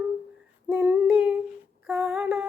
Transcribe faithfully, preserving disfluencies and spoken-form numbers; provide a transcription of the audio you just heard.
നിന്നെ കാണാ.